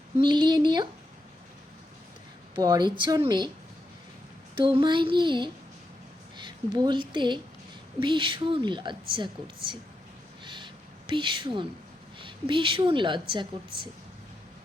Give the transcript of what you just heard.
মিলিয়ে নিও। পরের জন্মে তোমায় নিয়ে বলতে ভীষণ লজ্জা করছে, ভীষণ ভীষণ লজ্জা করছে।